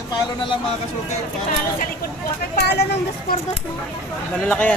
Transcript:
Follow na lang mga kasuki. Para Pakipalo ng dos por dos. Malalaki yan.